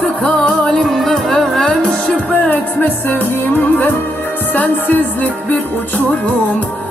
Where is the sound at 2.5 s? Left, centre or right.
Left.